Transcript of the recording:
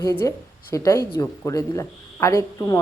ভেজে সেটাই যোগ করে দিলাম। আর একটু।